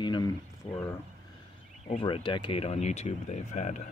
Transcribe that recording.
Seen them for over a decade on YouTube. They've had